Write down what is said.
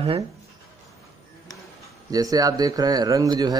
हैं। जैसे आप देख रहे हैं रंग जो है।